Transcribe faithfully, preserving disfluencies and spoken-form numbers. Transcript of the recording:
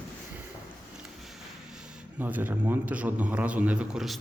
Нові ремонти жодного разу не використовували.